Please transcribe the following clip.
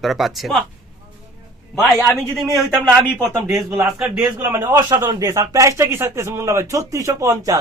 আপনারা পাচ্ছেন। বাহ। ভাই, আমি যদি মেয়ে হইতাম না, আমি পরতাম ড্রেস গুলো। আজকাল ড্রেস গুলো মানে অসাধারণ ড্রেস। আর প্রাইসটা কি থাকতেছে মুন্না ভাই? 3650।